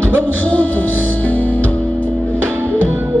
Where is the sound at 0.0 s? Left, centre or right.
Left.